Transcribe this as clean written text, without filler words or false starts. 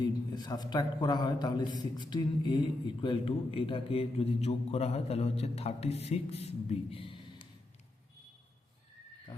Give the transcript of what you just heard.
Subtract করা হয়, তাহলে 16 এ ইকুয়াল টু, এটাকে যদি যোগ করা হয়, তাহলে হচ্ছে 36 বি।